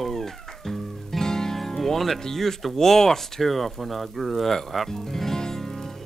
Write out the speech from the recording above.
One that used to wash to when I grew up.